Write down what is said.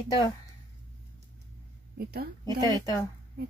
Ito. Ito? Ito, ito.